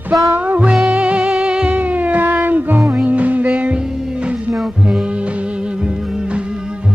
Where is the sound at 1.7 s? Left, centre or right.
Right.